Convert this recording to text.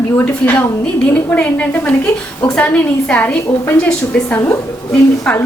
బ్యూటిఫుల్గా ఉంది. దీనికి కూడా ఏంటంటే మనకి ఒకసారి నేను ఈ శారీ ఓపెన్ చేసి చూపిస్తాను. దీనికి పళ్ళు.